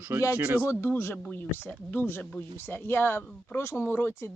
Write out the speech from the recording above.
Я цього дуже боюся, дуже боюся. Я в прошлому році.